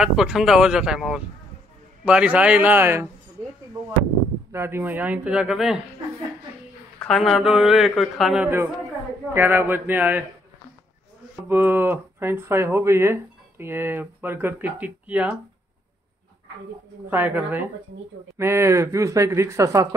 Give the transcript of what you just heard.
रात को ठंडा हो जाता है माहौल, बारिश आए ना आए। दादी माँ यहाँ इंतजार कर रहे हैं, खाना दो रे, कोई खाना दो, 11 बजने आए। अब फ्रेंच फ्राई हो गई है, तो ये बर्गर की टिक्कियाँ फ्राई कर रहे हैं। मैं पीयूष भाई की रिक्शा साफ।